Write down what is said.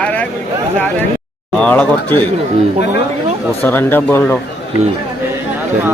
ആളെ കുറച്ച് ഉസറന്റെ ഉണ്ടോ?